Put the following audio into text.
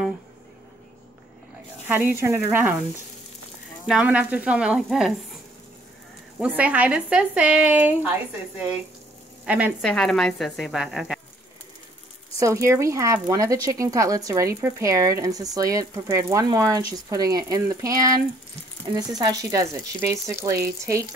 Oh my God. How do you turn it around? Now I'm gonna have to film it like this. We'll say hi to Sissy. Hi, Sissy. I meant say hi to my sissy, but okay. So here we have one of the chicken cutlets already prepared, and Cecilia prepared one more, and she's putting it in the pan. And this is how she does it. She basically takes